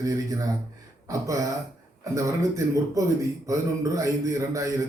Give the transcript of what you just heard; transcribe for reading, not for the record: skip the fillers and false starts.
இருக்கிறார். அப்போ அந்த வருடத்தின் முற்பகுதி 11/5/2000.